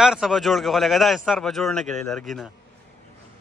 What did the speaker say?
هر څه به جوړ کړي، خو لکه دا سر به جوړ نه کړي لرګي نه.